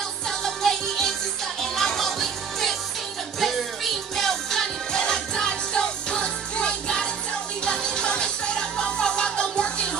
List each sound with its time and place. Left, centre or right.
0.3 s music: centre